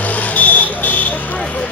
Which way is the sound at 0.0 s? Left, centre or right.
Left.